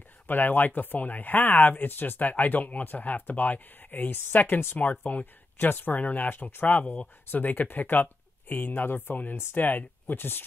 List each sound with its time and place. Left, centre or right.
0.3 s speech: left
6.8 s speech: left
7.2 s speech: left